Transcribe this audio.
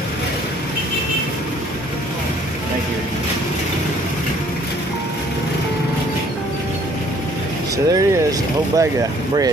Thank you. So there it is, a whole bag of bread.